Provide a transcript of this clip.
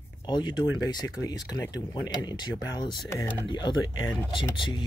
All you're doing basically is connecting one end into your ballast and the other end into